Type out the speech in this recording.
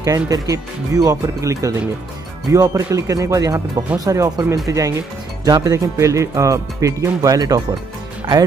Scan करके view offer पर click कर देंगे। View offer click करने के बाद यहाँ पे बहुत सारे ऑफर मिलते जाएंगे, जहाँ पे देखें Paytm wallet offer, add.